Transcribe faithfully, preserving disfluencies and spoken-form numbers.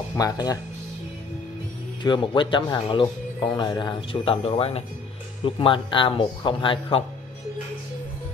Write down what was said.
Mạc nha, chưa một vết chấm hàng luôn. Con này là hàng sưu tầm cho các bác này, Luxman A một không hai không.